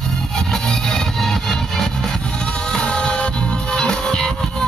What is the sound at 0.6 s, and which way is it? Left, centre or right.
Music, centre.